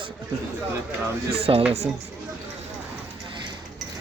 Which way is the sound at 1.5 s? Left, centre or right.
Right.